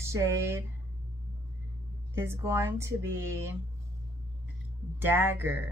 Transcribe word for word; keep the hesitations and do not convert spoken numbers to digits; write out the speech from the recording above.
Shade is going to be Dagger.